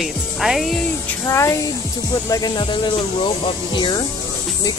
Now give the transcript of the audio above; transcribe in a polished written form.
I tried to put like another little rope up here.